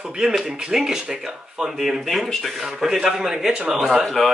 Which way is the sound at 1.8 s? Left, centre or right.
Centre.